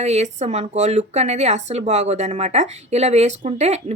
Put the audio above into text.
వేస్తాం అనుకో లుక్ అనేది అస్సలు బాగోదు అనమాట. ఇలా వేసుకుంటే.